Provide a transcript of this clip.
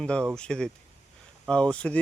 ಔಷಧಿ ಐತಿ. ಆ ಔಷಧಿ.